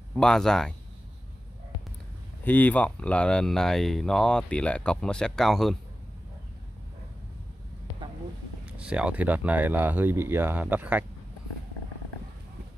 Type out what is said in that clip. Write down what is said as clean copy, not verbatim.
Ba giải. Hy vọng là lần này nó tỷ lệ cọc nó sẽ cao hơn. Sẹo thì đợt này là hơi bị đắt khách.